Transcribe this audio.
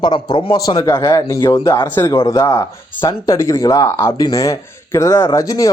படம் ப்ரொமோஷனுக்காக நீங்கள் வந்து அரசியலுக்கு வருதா, ஸ்டண்ட் அடிக்கிறீங்களா அப்படின்னு கிட்டத்தட்ட ரஜினி.